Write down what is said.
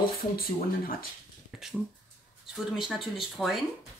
Auch Funktionen hat. Ich würde mich natürlich freuen,